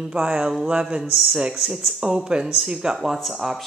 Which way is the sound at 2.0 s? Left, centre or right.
Centre.